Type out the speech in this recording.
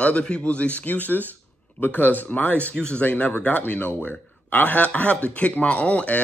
Other people's excuses, because my excuses ain't never got me nowhere. I have to kick my own ass.